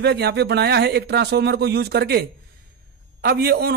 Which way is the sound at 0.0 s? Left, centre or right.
Right.